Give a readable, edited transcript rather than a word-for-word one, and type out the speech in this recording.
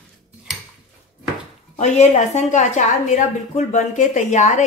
और ये लहसुन का अचार मेरा बिल्कुल बन के तैयार है।